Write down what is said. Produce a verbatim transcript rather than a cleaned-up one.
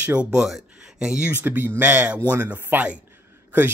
Your butt. And you used to be mad wanting to fight. 'Cause